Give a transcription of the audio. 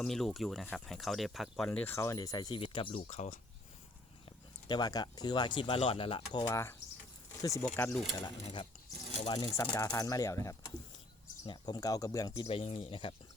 มีลูกอยู่นะครับ ให้เขาได้พักผ่อนหรือเขาได้ใช้ชีวิตกับลูกเขา แต่ว่าก็ถือว่าคิดว่ารอดแล้วล่ะเพราะว่า คือสิบกัดลูกแล้วล่ะนะครับ เพราะว่า1 สัปดาห์ผ่านมาแล้วนะครับ เนี่ยผมก็เอากระเบื้องปิดไว้อย่างนี้นะครับ